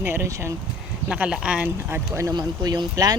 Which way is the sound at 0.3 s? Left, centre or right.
Right.